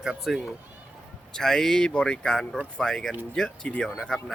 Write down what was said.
ครับซึ่ง ใช้บริการรถไฟกันเยอะทีเดียวนะครับ